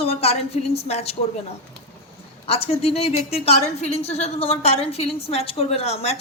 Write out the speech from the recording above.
তোমার current feelings match করবে না। আজকের দিনে এই ব্যক্তির কারেন্ট ফিলিংসের সাথে তোমার current feelings match করবে না, ম্যাচ।